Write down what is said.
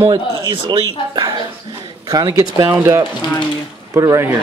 Somewhat easily. Kind of gets bound up. Put it right here.